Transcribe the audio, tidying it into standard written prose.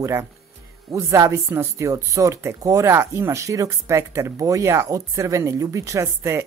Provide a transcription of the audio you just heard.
U zavisnosti od sorte kora ima širok spektar boja od crvene ljubičaste.